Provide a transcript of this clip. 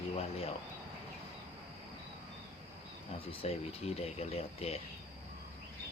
ถือว่าแล้ว เฮาสิใช้วิธีใดก็แล้วแต่